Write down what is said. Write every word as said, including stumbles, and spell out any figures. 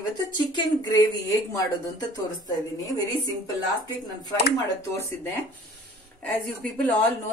ಇವತ್ತು chicken gravy ಹೇಗ್ ಮಾಡೋದು ಅಂತ ತೋರಿಸ್ತಾ ಇದ್ದೀನಿ. Very simple. Last week ನಾನು ಫ್ರೈ ಮಾಡೋದು ತೋರಿಸಿದ್ದೆ. As you people all know.